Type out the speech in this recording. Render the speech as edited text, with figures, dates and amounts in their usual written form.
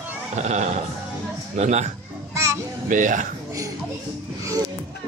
Nana. Bea.